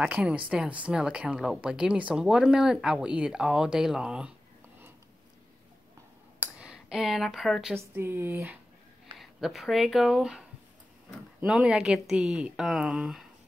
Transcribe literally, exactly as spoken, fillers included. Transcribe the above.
I can't even stand the smell of cantaloupe, but give me some watermelon, I will eat it all day long. And I purchased the, the Prego. Normally I get the um,